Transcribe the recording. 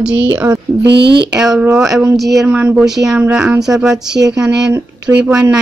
জি, V, র এবং জি এর মান বসিয়ে আমরা আনসার পাচ্ছি এখানে 3.9।